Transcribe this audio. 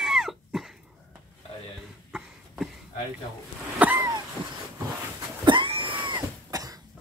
Allez, allez. Allez, Caro.